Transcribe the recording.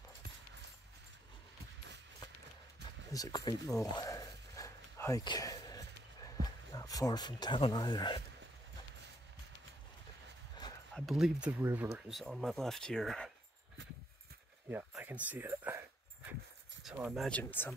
This is a great little hike. Not far from town either. I believe the river is on my left here. Yeah, I can see it. So I imagine at some